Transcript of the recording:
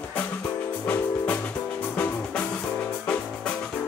(no speech)